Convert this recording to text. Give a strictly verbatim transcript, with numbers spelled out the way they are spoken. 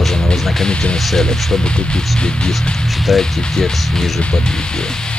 В ознакомительных целях. Чтобы купить себе диск, читайте текст ниже под видео.